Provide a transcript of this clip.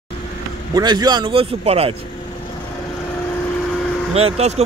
Bună ziua, nu vă supărați! Mă iertați că